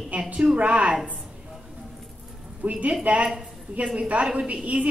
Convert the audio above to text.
And two rods. We did that because we thought it would be easy.